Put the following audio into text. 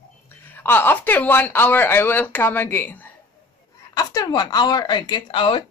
After 1 hour I will come again. After 1 hour I get out.